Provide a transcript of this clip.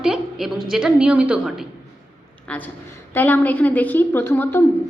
এবং যেটা নিয়মিত ঘটে। আচ্ছা, তাহলে আমরা এখানে দেখি প্রথমত।